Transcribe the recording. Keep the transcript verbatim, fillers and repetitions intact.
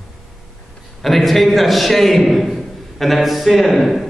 And they take that shame and that sin.